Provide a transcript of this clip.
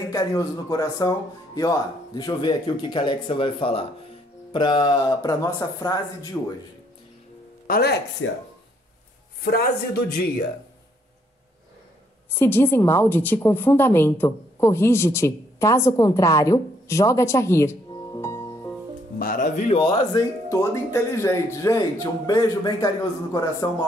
Carinhoso no coração. E ó, deixa eu ver aqui o que que a Alexia vai falar para nossa frase de hoje. Alexia, frase do dia. Se dizem mal de ti com fundamento, corrige-te, caso contrário, joga-te a rir. Maravilhosa, hein? Toda inteligente. Gente, um beijo bem carinhoso no coração. Uma